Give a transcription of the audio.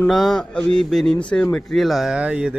ना अभी बेनिन से मटेरियल आया है, ये।